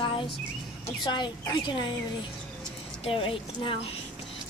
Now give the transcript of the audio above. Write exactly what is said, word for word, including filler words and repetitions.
Guys, I'm sorry I cannot even there right now.